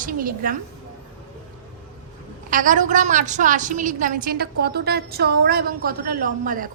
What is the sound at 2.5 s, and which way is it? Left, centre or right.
A woman's voice, right.